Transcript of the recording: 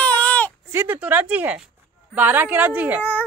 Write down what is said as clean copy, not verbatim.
सिद्ध तो राजी है, बारह के राजी है।